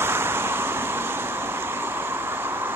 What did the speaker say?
(no speech)